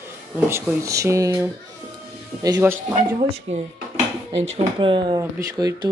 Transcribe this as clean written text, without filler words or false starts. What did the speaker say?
Um biscoitinho. Eles gostam mais de rosquinha. A gente compra biscoito.